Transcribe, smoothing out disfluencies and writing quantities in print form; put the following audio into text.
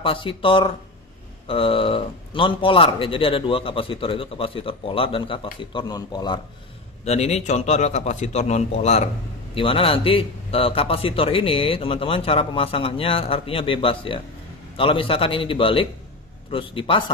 Kapasitor non polar ya. Jadi ada dua kapasitor, itu kapasitor polar dan kapasitor non polar. Dan ini contoh adalah kapasitor non polar, dimana nanti kapasitor ini teman-teman cara pemasangannya artinya bebas ya. Kalau misalkan ini dibalik terus dipasang.